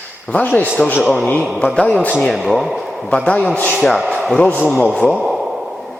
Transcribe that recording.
Ważne jest to, że oni, badając niebo, badając świat rozumowo,